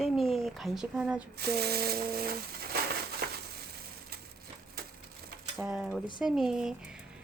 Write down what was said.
쌤이 간식 하나 줄게. 자, 우리 쌤이.